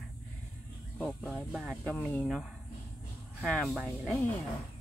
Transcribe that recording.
600 บาทก็มีเนาะ5 ใบแล้ว